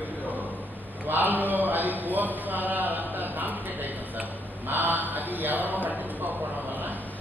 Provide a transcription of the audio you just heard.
వాళ్ళు అది కోర్టు ద్వారా అంతా కాంప్లికేట్ అయిపోయింది సార్. మా అది ఎవరో పట్టించుకోకపోవడం వల్ల.